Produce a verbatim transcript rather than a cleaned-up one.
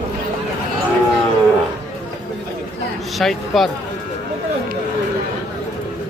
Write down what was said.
ষাট পার।